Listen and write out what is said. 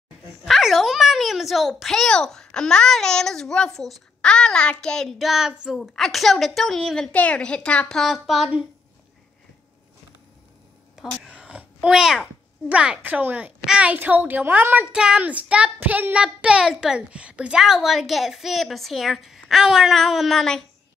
Hello, my name is Old Pale, and my name is Ruffles. I like getting dog food. I Clodagh, don't even dare to hit that pause button. Well, right, Clodagh, I told you one more time to stop hitting that pause button because I want to get famous here. I want all the money.